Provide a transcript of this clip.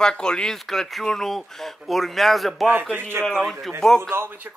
Colinzi, Crăciunul urmează, balcănile la unchiul Boc.